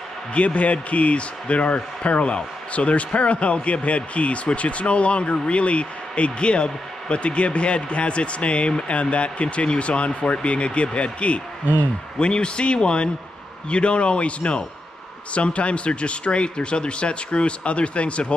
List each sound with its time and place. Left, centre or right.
0.3 s speech: left